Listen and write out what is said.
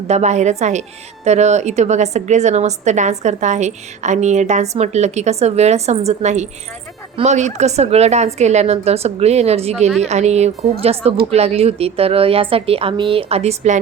सुद्धा बाहेरच आहे. तर इथे बघा, सगळेजण मस्त डान्स करत आहे आणि डान्स म्हटलं की कसं वेळ समजत नाही. मग इतकं सगळं डान्स केल्यानंतर सगळी एनर्जी गेली आणि खूप जास्त भूक लागली होती. तर यासाठी आम्ही आधीच प्लॅन.